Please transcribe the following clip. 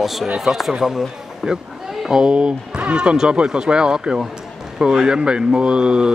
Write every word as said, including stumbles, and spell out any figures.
Vores øh, første femogfyrre minutter. Yep. Og nu står den så på et par svære opgaver på hjemmebane mod.